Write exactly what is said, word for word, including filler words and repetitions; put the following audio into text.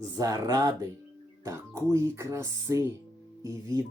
Заради такої краси і від.